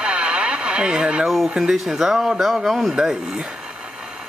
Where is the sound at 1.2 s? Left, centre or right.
Centre.